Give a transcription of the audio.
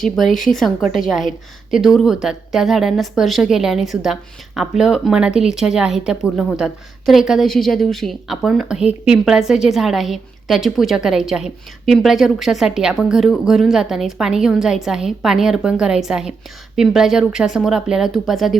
बरीचशी संकटं जे आहेत ते दूर होतात. त्या झाडांना स्पर्श केल्याने सुद्धा आपलं मनातील इच्छा ज्या आहेत त्या पूर्ण होतात. तर एकादशीच्या दिवशी आपण हे पिंपळाचं जे झाड आहे त्याची पूजा करायची आहे. पिंपळाच्या वृक्षासाठी आपण घरून जातानाच पाणी घेऊन जायचं आहे, पाणी अर्पण करायचं आहे. पिंपळाच्या वृक्षासमोर आपल्याला तुपाचा दिवा.